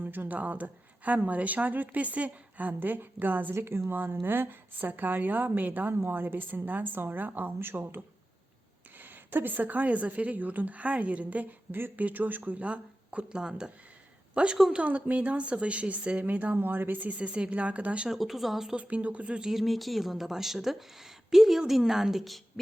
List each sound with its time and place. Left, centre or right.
0.0 s a woman's voice: right
3.5 s a woman's voice: right; by 14.6 s centre
14.7 s speech: right
18.1 s a woman's voice: centre
18.8 s speech: right
19.4 s a woman's voice: centre